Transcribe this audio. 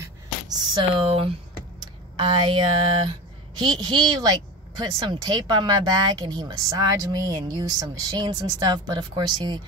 So he like put some tape on my back and he massaged me and used some machines and stuff. But of course he